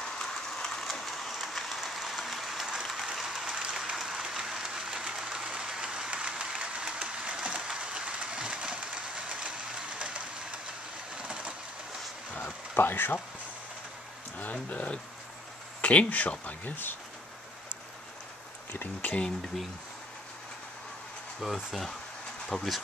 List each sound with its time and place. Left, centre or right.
0.0 s a sound: centre
3.6 s applause: centre
11.1 s a sound: right
12.7 s speech: left
14.4 s speech: left
18.7 s speech: left
21.4 s speech: centre
22.5 s speech: centre